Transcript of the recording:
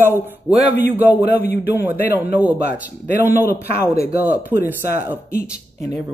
Wherever you go, whatever you're doing, they don't know about you. They don't know the power that God put inside of each and every